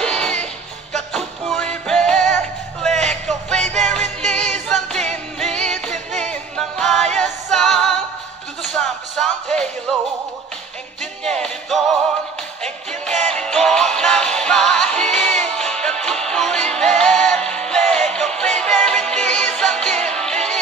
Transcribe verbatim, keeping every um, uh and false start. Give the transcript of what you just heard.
Ka thupui ber le ka favorite ni san tin ni tin nin nang aya sang tu tu sam ka sam thei lo eng tin nge ni don eng tin nge ni don nang ma hi ka thupui ber le ka favorite ni san tin ni.